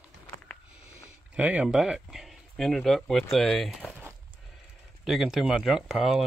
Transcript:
Hey, I'm back. Ended up with a digging through my junk pile.